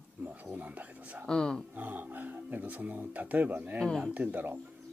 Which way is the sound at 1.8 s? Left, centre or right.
Right.